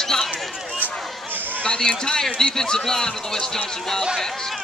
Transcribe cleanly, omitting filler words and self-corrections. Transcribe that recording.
Stopped by the entire defensive line of the West Johnson Wildcats.